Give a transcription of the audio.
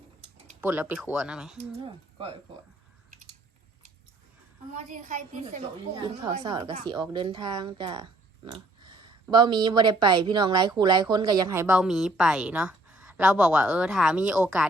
ป่นแล้วไปขัวนะแม่ ก้อยขวด เอามาที่ใครติดใส่บักกุ้ง กินข้าวเช้าแล้วก็สิออกเดินทางจ้าเนาะ เบาหมีบ่ได้ไปพี่น้องหลายคู่หลายคนก็ยังให้เบาหมีไปเนาะ เราบอกว่าเออถ้ามีโอกาส